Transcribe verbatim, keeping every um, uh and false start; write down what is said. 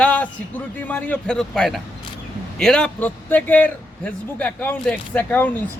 Security মানিও ফেরত পায় না। এরা প্রত্যেকের Facebook account, x account.